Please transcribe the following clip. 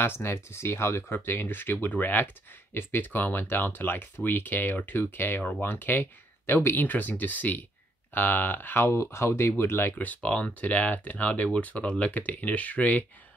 Fascinated to see how the crypto industry would react if Bitcoin went down to like 3K or 2K or 1K. That would be interesting to see how they would like respond to that and how they would sort of look at the industry.